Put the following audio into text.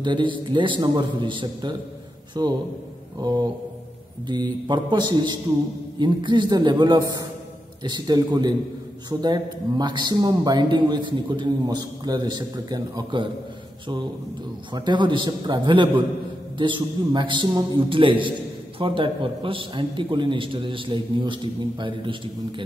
There is less number of receptor. So the purpose is to increase the level of acetylcholine so that maximum binding with nicotinic muscular receptor can occur. So whatever receptor available, they should be maximum utilized. For that purpose, anticholinesterases like neostigmine, pyridostigmine can